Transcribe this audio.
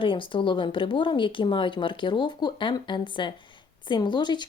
Столовим приборам, які мають маркировку МНЦ. Цим ложечкам.